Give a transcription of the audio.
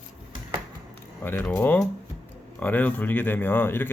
아래로 돌리게 되면 이렇게.